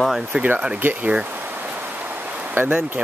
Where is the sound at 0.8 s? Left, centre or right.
Right.